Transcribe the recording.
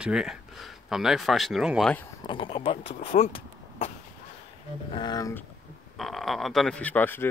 To it. I'm now facing the wrong way. I've got my back to the front, and I don't know if you're supposed to do